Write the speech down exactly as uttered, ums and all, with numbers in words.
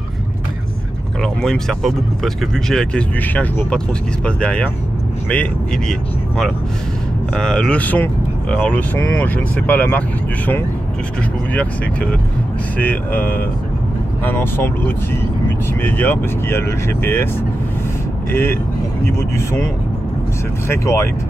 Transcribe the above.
Alors moi il me sert pas beaucoup parce que vu que j'ai la caisse du chien, je vois pas trop ce qui se passe derrière, mais il y est. Voilà. Euh, le son, alors le son, je ne sais pas la marque du son. Tout ce que je peux vous dire, c'est que c'est euh, un ensemble Audi multimédia parce qu'il y a le G P S et au niveau du son, c'est très correct.